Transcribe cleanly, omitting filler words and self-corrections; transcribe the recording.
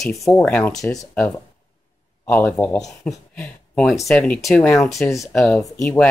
4 ounces of olive oil, 0.72 ounces of